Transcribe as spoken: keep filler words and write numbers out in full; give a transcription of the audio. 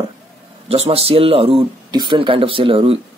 जसमा सेलहरू, different kind of सेलहरू।